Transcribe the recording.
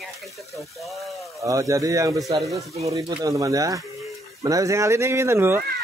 Oh, jadi yang besar itu 10.000, teman-teman ya. Menawi sing alit niki pinten, Bu?